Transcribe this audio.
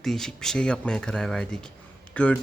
Değişik bir şey yapmaya karar verdik.